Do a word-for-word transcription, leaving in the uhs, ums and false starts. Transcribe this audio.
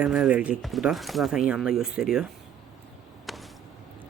M verecek burada. Zaten yanında gösteriyor.